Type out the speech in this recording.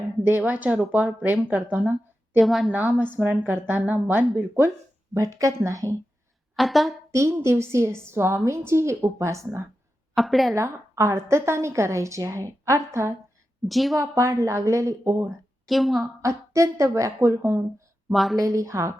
देवाच्या रूपावर प्रेम करतो ना, तेव्हा नामस्मरण करताना मन बिलकुल भटकत नाही. आता 3 दिवसीय स्वामींची ही उपासना आपल्याला आर्तताने करायची आहे. अर्थात जीवापाड लागलेली ओढ किंवा अत्यंत व्याकुल होऊन मारलेली हाक.